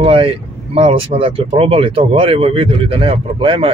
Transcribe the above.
Malo smo dakle probali to gorivo i videli da nema problema.